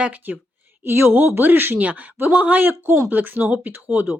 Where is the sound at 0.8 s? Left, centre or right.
Right.